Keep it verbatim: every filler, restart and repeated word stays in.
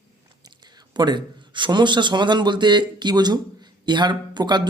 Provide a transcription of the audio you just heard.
পরের, সমস্যা সমাধান বলতে কি বোঝো? ইহার প্রকার।